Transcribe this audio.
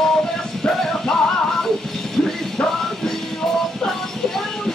Despertar, gritar vivo también.